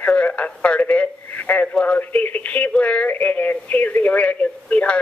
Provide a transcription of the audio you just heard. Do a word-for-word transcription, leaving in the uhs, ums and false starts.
Her a part of it, as well as Stacy Keibler, and she's the American Sweetheart.